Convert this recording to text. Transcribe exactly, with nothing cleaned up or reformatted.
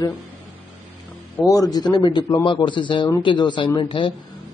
और जितने भी डिप्लोमा कोर्सेज हैं उनके जो असाइनमेंट है।